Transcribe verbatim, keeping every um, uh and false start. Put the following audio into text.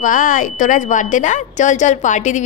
ভাই, তোর আজ বার্থডে না? চল চল, পার্টি দিবি।